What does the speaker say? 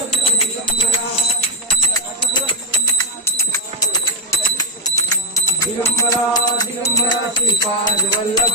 Digambara Digambara Shripad Vallabh.